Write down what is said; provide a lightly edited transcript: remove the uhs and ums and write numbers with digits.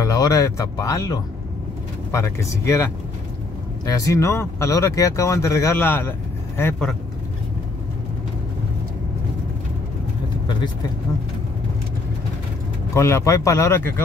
A la hora de taparlo, para que siguiera. Así no, a la hora que ya acaban de regar ya te perdiste, ¿no? Con la pipa a la hora que acaban.